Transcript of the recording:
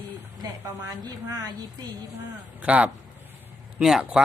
เนี่ยประมาณ25 24 25 ครับ เนี่ยความ